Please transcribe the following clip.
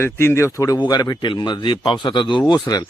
3 दिवस थोडे उघाड भेटेल, म्हणजे पावसाचा जोर ओसरेल.